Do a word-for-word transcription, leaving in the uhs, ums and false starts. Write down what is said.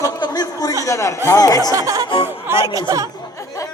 फक्त मीच पोरगी देणार. हा. ह्याची. मान्याची.